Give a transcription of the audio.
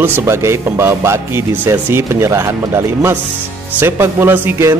Sebagai pembawa baki di sesi penyerahan medali emas sepak bola SEA Games.